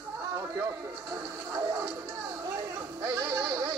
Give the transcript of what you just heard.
Occhio, occhio. Ehi, ehi, ehi, ehi!